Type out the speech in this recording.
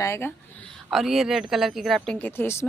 आएगा। और ये रेड कलर की ग्राफ्टिंग की थी इसमें।